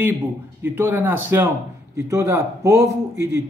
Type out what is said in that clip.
Tribo, de toda nação, de todo povo e de